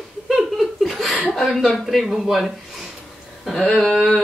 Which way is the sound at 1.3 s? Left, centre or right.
Centre.